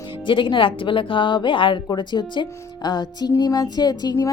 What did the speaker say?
যেটা কিনা রাত্রিবেলা খাওয়া হবে। আর করেছি হচ্ছে চিংড়ি মাছ।